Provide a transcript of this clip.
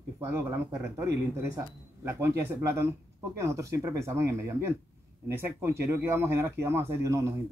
Que fue algo que hablamos con el rector y le interesa la concha de ese plátano, porque nosotros siempre pensamos en el medio ambiente. En ese concherío que íbamos a generar, que íbamos a hacer, no nos